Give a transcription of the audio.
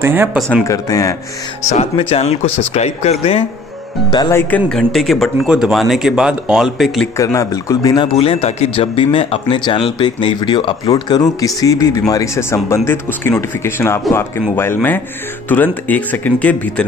हैं, पसंद करते हैं। साथ में चैनल को सब्सक्राइब कर दें, बेल आइकन घंटे के बटन को दबाने के बाद ऑल पे क्लिक करना बिल्कुल भी ना भूलें, ताकि जब भी मैं अपने चैनल पे एक नई वीडियो अपलोड करूं किसी भी बीमारी से संबंधित, उसकी नोटिफिकेशन आपको आपके मोबाइल में तुरंत एक सेकंड के भीतर।